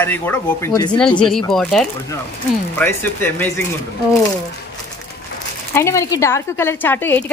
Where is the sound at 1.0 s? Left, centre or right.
Centre.